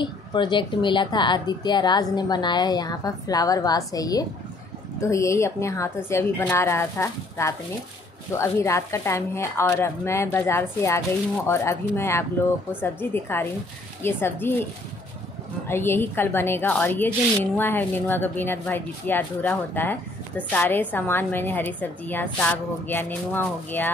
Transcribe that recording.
Project मिला था, आदित्य राज ने बनाया है। यहाँ पर फ्लावर वास है ये, तो यही अपने हाथों से अभी बना रहा था रात में। तो अभी रात का टाइम है और मैं बाज़ार से आ गई हूँ और अभी मैं आप लोगों को सब्ज़ी दिखा रही हूँ। ये सब्ज़ी यही कल बनेगा। और ये जो नेनुआ है, नेनुआ का बिना भाई जितिया अधूरा होता है। तो सारे सामान मैंने हरी सब्जियाँ, साग हो गया, नेनुआ हो गया।